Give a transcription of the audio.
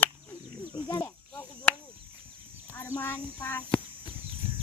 Arman 5.